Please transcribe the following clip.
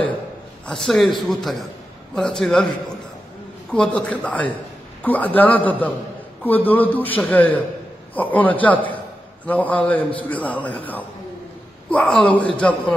Asagay isugu tagaan markaasay laaluush doontaan kuwa dadka dhacaya, kuwa cadaaladda daran, kuwa dowladda u shaqeeya oo cuna jaadka. Anaa waxaan leeyahay mas-uuliyadaha laga qaado wax alla wixii jaad cuna.